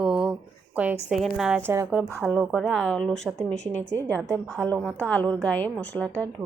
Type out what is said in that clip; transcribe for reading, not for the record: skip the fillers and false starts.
তো কয়েক সেকেন্ড নাড়াচাড়া করে ভালো করে আলুর সাথে মিশিয়ে নিয়েছি, যাতে ভালো মতো আলুর গায়ে মশলাটা ঢুকে।